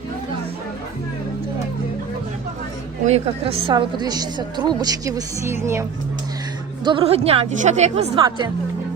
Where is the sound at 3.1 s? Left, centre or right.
Centre.